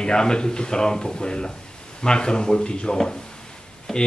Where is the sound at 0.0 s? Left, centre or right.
Left.